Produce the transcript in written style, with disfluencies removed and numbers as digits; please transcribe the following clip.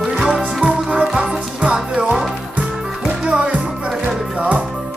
의료원 직원분들은 박수 치시면 안 돼요. 공정하게 평가를 해야 됩니다.